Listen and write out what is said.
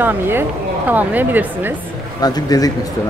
Camiyi tamamlayabilirsiniz. Ben çünkü denize gitmek istiyorum.